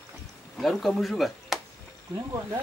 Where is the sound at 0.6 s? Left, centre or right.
Centre.